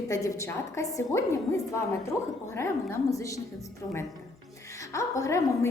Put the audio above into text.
Та дівчатка, сьогодні ми з вами трохи пограємо на музичних інструментах. А пограємо ми